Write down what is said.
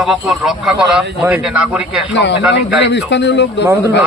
বকুল রক্ষা করা প্রতিটি নাগরিকের সাংবিধানিক দায়িত্ব। স্থানীয় লোক।